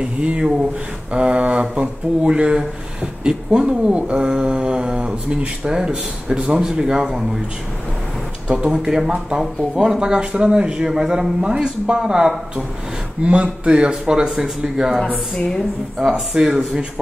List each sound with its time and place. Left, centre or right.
0.0 s speech: right
6.6 s speech: centre
8.5 s speech: centre
15.3 s a woman's voice: centre
16.0 s speech: centre